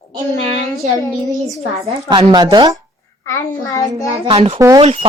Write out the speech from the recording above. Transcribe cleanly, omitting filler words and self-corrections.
A man shall leave his father and mother and hold.